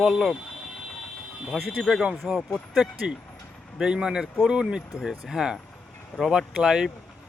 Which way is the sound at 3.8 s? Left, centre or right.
Centre.